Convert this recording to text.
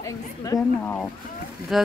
Genau.